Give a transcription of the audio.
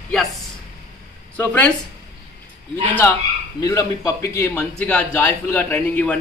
Yes, so friends, ఈ విధంగా మీరు కూడా మీ పప్పికి మంచిగా జాయ్ఫుల్గా ట్రైనింగ్ ఇవ్వండి.